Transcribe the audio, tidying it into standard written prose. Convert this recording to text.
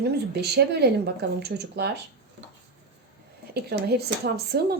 Günümüzü 5'e bölelim bakalım çocuklar. Ekrana hepsi tam sığmadı.